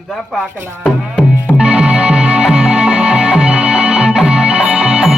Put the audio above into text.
தான் பார்க்கலாம்.